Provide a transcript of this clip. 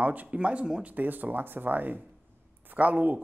E mais um monte de texto lá que você vai ficar louco.